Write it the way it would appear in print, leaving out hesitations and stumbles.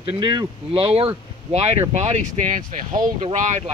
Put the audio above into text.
The new lower, wider body stands, they hold the ride like